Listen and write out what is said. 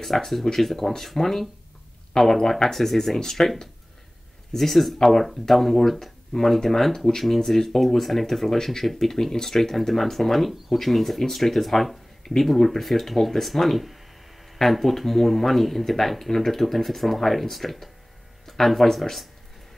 X-axis, which is the quantity of money. Our y-axis is the interest rate. This is our downward money demand, which means there is always a negative relationship between interest rate and demand for money, which means if interest rate is high, people will prefer to hold this money and put more money in the bank in order to benefit from a higher interest rate, and vice versa.